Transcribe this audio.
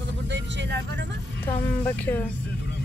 Burada bir şeyler var ama. Tamam, bakıyorum.